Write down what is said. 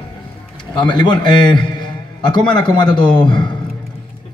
Πάμε. Λοιπόν, ακόμα ένα κομμάτι από το.